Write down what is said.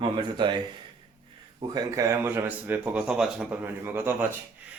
Mamy tutaj kuchenkę, możemy sobie pogotować, na pewno będziemy gotować.